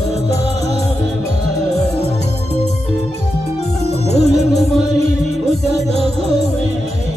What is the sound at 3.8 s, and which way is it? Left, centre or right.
Music, left.